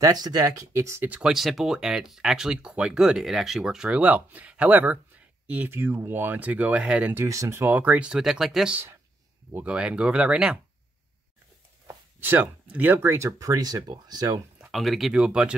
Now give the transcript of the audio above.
That's the deck. It's quite simple, and it's actually quite good. It actually works very well. However, if you want to go ahead and do some small upgrades to a deck like this, we'll go ahead and go over that right now. So, the upgrades are pretty simple. So, I'm going to give you a bunch